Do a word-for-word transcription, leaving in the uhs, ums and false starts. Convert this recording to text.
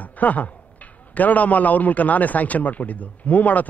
Kannada mall ಅವ್ರ ಮೂಲಕ ನಾನೇ ಸ್ಯಾಂಕ್ಷನ್ ಮಾಡ್ಕೊಟ್ಟಿದ್ದು. ಮೂವ್ ಮಾಡೋ.